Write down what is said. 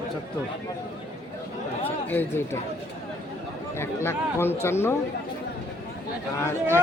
75। আচ্ছা, এই যে এটা 1,55,000 আর।